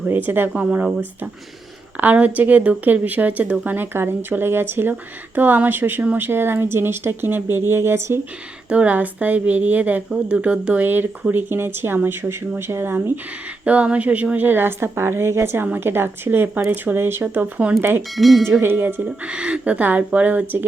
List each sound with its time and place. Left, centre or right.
0.1 s a woman's voice: right
0.5 s a woman's voice: right
3.9 s a woman's voice: right
8.7 s a woman's voice: centre; by 13.1 s right
13.7 s a woman's voice: centre; by 18.0 s right
18.2 s speech: centre
18.6 s a woman's voice: right
19.0 s a woman's voice: centre